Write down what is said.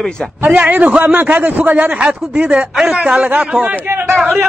Aryaa, ciidanku ammaankaagay sugayaan, xaad ku diide? Ciridkaa lagaa toobe.